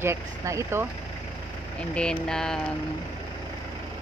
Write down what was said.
Projects na ito. And then,